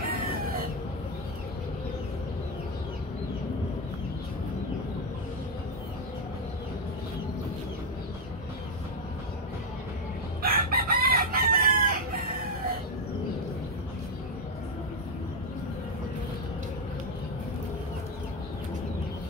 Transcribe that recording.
(no speech)